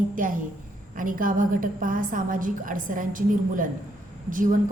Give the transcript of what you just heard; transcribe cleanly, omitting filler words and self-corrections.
आहे. आणि गाभा घटक पहा, सामाजिक अडसरांचे निर्मूलन, जीवन.